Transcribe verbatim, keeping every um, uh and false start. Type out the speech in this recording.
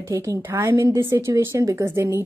Taking time in this situation because they need.